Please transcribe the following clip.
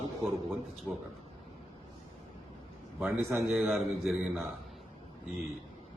కోరుకోని తెచ్చుకోకండి. బండి సంజయ్ గారి మీద జరిగిన ఈ